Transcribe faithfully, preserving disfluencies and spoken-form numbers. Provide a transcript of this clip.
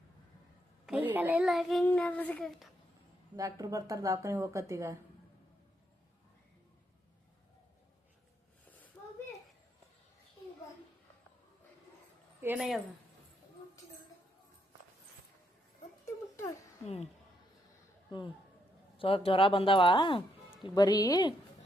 ಕೈ ಕಾಲೆಲ್ಲ ಹಿಂಗೆ ಸಿಗುತ್ತೆ. ಡಾಕ್ಟ್ರ್ ಬರ್ತಾರೆ, ದವಾಖಾನೆ ಹೋಗತ್ತೀಗ. ಏನಾಗ್ಯದ? ಹ್ಞೂ ಹ್ಞೂ ಸ್ವಲ್ಪ ಜ್ವರ ಬಂದಾವ ಈಗ ಬರೀ.